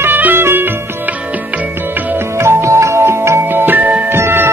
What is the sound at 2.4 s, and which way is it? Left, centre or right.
Music, right.